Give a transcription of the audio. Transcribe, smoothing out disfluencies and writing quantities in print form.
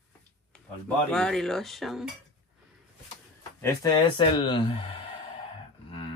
El body. Body lotion. Este es el.